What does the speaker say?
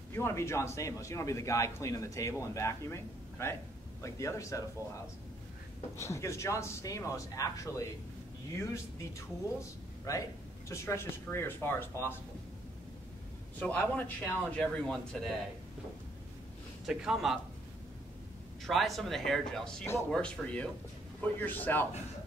You want to be John Stamos. You want to be the guy cleaning the table and vacuuming, right? Like the other set of Full House. Because John Stamos actually used the tools, right, to stretch his career as far as possible. So I want to challenge everyone today to come up, try some of the hair gel, see what works for you, put yourself.